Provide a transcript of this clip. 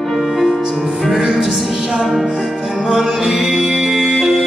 So fühlt es sich an, wenn man liebt.